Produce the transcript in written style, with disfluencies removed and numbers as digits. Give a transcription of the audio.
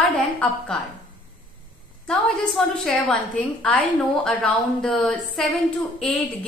And UpCard. Now I just want to share one thing. I know around 7 to 8